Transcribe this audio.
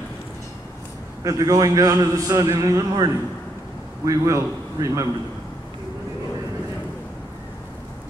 At the going down of the sun and in the morning, we will remember them.